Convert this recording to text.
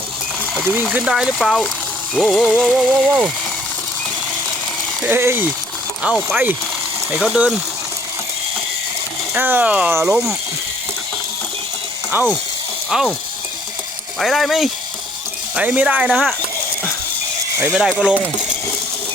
เขาจะวิ่งขึ้นได้หรือเปล่าโว้โว้โว้โว้โว้โว้ เฮ้ยเอาไป ให้เขาเดิน เออล้ม เอา เอา ไปได้ไหม ไปไม่ได้นะฮะ ไปไม่ได้ก็ลง